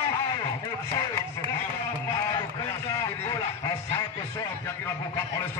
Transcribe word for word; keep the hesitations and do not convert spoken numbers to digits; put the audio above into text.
Namun sayang saudara, terlalu keras ini satu soal yang dilakukan oleh.